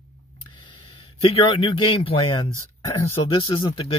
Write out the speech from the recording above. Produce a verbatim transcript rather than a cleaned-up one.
Figure out new game plans. So this isn't the good